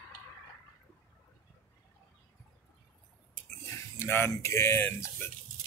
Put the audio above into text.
Not in cans, but.